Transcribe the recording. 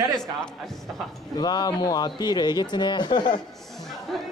誰ですか？うわー、もうアピールえげつね。